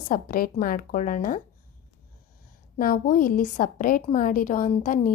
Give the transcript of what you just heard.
Separate ಮಾಡ್ಕೊಳ್ಳೋಣ. ನಾವು ಇಲ್ಲಿ ಸಪ್ರೇಟ್ ಮಾಡಿರೋ ಅಂಥ.